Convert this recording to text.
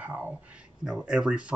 How, every